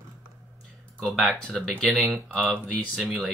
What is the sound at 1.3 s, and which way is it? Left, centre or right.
Speech, centre.